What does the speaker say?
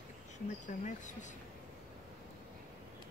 Je vais mettre la mère celui-ci.